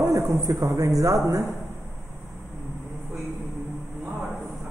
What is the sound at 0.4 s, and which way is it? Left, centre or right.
Speech, right.